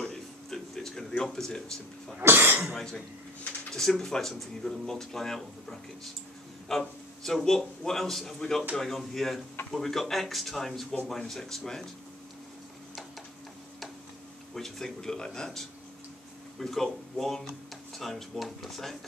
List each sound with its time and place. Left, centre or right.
0.0 s a sound: centre
1.5 s speech: centre
2.2 s speech: right
2.7 s speech: centre
14.5 s speech: centre